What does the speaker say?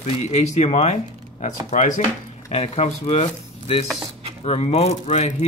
The HDMI, that's surprising. And it comes with this remote right here.